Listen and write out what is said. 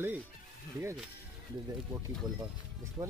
ঠিক আছে, দেখবো কি বলবো, বুঝতে পারলি?